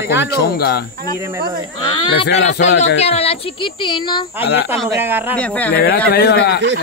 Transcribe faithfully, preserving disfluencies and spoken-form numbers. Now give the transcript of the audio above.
Con chonga. Míreme lo de. Ah, prefiero la soda que yo quiero la chiquitina. Ahí está, logré agarrar. Le hubiera traído la...